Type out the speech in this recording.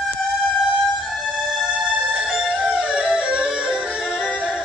(no speech)